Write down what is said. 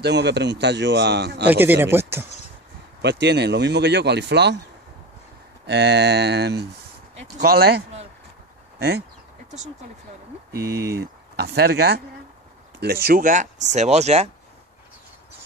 Tengo que preguntar yo a El que tiene puesto. Pues tiene lo mismo que yo, coliflor, coles, ¿eh? Estos son coliflores, ¿no? Y acelga, lechuga, cebolla.